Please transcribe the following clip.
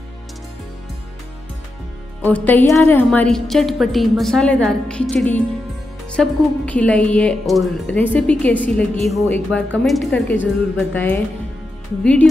और तैयार है हमारी चटपटी मसालेदार खिचड़ी। सबको खिलाइए और रेसिपी कैसी लगी हो एक बार कमेंट करके ज़रूर बताएं। वीडियो।